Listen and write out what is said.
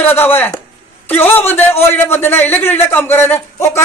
मेरा दावा ऐ कि ओह् बंदे, ओह् जेह्ड़े बंदे न इलीगली जेह्ड़ा कम्म करा दे न, ओह् घर।